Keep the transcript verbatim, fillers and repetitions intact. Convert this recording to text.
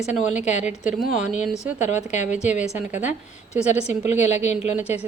Only carrot తురుము, onions, తర్వాత cabbage వేసాను కదా. చూసారా, సింపుల్గా ఇలాగే ఇంట్లోనే చేసే.